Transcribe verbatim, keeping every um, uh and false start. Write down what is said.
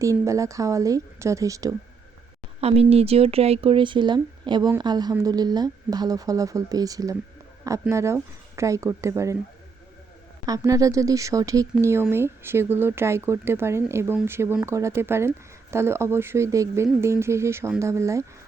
তিন বেলা খাওয়ালেই যথেষ্ট। আমি নিজেও ট্রাই করেছিলাম এবং আলহামদুলিল্লাহ ভালো ফলাফল পেয়েছিলাম। আপনারাও ট্রাই করতে পারেন। আপনারা যদি সঠিক নিয়মে সেগুলো ট্রাই করতে পারেন এবং সেবন করাতে পারেন, তাহলে অবশ্যই দেখবেন দিন শেষে সন্ধ্যাবেলায়।